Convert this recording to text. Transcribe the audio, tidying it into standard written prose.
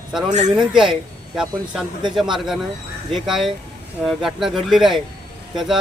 सर्वांना विनंती आहे की आपण शांततेच्या मार्गानं जे काय घटना घडलेली आहे त्याचा.